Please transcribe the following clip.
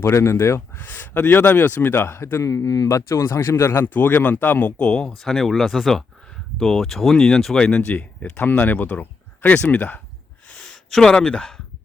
버렸는데요. 하여튼 여담이었습니다. 하여튼 맛 좋은 상심자를 한 두어 개만 따 먹고 산에 올라서서 또 좋은 인연초가 있는지 탐란해 보도록 하겠습니다. 출발합니다.